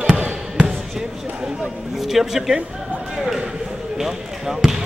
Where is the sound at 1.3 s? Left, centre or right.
Right.